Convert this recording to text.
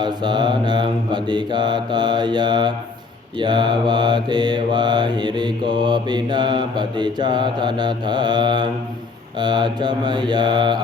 Passānaṃ paṭighātāya, yāvadeva hirikopinapaṭicchādanatthaṃ. Ajja mayā